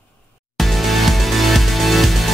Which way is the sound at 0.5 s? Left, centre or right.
Centre.